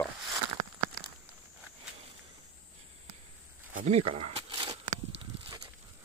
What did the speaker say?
危ねえかな。